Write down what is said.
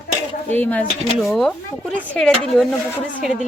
এই মাছগুলো পুকুরে ছেড়ে দিলে, অন্য পুকুরে ছেড়ে দিলে।